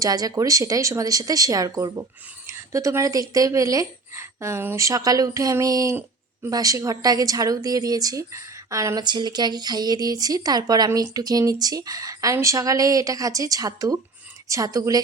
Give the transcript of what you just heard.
যা যা করি সেটাই তোমাদের সাথে শেয়ার করব। তো তোমরা দেখতেই পেলে, সকালে উঠে আমি বাসি ঘরটা আগে ঝাড়ু দিয়ে দিয়েছি, আর আমার ছেলেকে আগে খাইয়ে দিয়েছি, তারপর আমি একটু খেয়ে নিচ্ছি। আর আমি সকালে এটা খাচ্ছি ছাতু, ছাতুগুলো।